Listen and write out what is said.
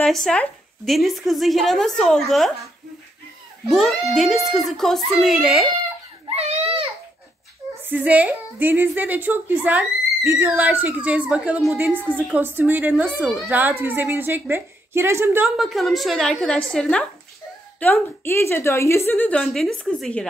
Arkadaşlar, deniz kızı Hira nasıl oldu? Bu deniz kızı kostümüyle size denizde de çok güzel videolar çekeceğiz. Bakalım bu deniz kızı kostümüyle nasıl rahat yüzebilecek mi? Hiracığım dön bakalım şöyle arkadaşlarına. Dön, iyice dön, yüzünü dön deniz kızı Hira.